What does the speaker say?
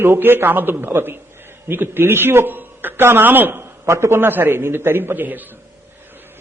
లోకే కామదుర్భవతి. నీకు తెలిసి ఒక్క నామం పట్టుకున్నా సరే నిన్ను తరింపజేస్తుంది.